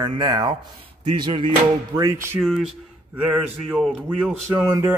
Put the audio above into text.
Now. These are the old brake shoes. There's the old wheel cylinder.